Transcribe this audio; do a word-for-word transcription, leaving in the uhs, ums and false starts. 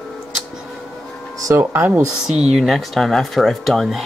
So I will see you next time after I've done.